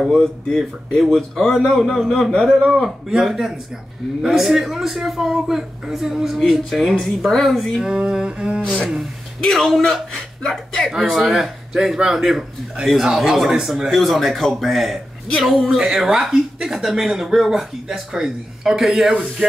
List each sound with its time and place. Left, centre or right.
0.0 s a man's voice: centre
2.0 s a man's voice: centre
7.8 s speech: centre
9.5 s a man's voice: centre